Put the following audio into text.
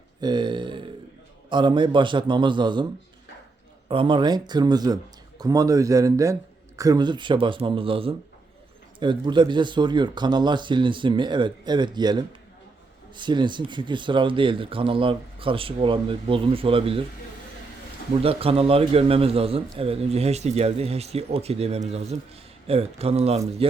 Aramayı başlatmamız lazım. Arama renk kırmızı. Kumanda üzerinden kırmızı tuşa basmamız lazım. Evet, burada bize soruyor, kanallar silinsin mi? Evet, evet diyelim. Silinsin çünkü sıralı değildir. Kanallar karışık olabilir, bozulmuş olabilir. Burada kanalları görmemiz lazım. Evet, önce HD geldi. HD OK dememiz lazım. Evet, kanallarımız geldi.